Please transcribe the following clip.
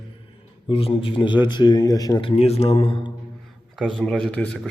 Różne dziwne rzeczy, ja się na tym nie znam. W każdym razie to jest jakoś.